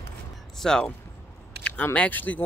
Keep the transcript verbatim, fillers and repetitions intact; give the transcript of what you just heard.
So I'm actually going.